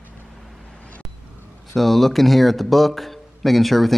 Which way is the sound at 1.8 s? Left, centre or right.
Centre.